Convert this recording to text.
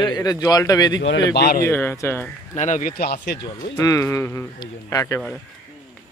এটা জলটা এদিক থেকে বেরিয়ে গেছে। না না, ওদিকে তো আসে জল। হুম হুম হুম, একেবারে।